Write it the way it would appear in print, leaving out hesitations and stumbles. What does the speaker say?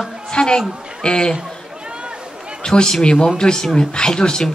산행, 예, 조심히 몸 조심히 발 조심.